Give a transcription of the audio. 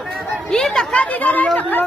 ये धक्का दी जा रहा है।